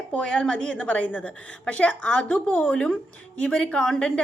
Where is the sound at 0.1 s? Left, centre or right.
Left.